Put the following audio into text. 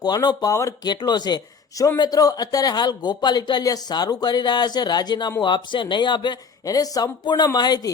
કોનો પાવર કેટલો છે? શું મિત્રો, અત્યારે હાલ ગોપાલ ઇટાલિયા સારું કરી રહ્યા છે, રાજીનામું આપશે, નહીં આપે, એની સંપૂર્ણ માહિતી.